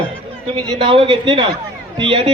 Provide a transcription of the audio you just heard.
तुम्ही जी नावं घेतली ना ती यादी.